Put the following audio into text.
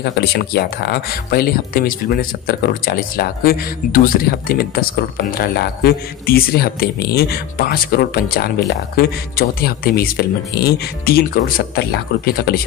का कलेक्शन किया था। पहले हफ्ते में इस फिल्म ने 70 करोड़ 40 लाख, दूसरे हफ्ते में 10 करोड़ 15 लाख, तीसरे हफ्ते में 5 करोड़ 95 लाख, चौथे हफ्ते में इस फिल्म ने 3 करोड़ 70 लाख रुपए का कलेक्शन।